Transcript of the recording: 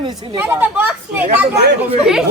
এখানে তো বক্স নেই।